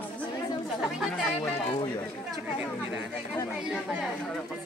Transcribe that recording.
Kuya.